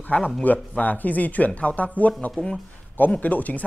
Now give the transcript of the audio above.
Khá là mượt và khi di chuyển thao tác vuốt nó cũng có một cái độ chính xác.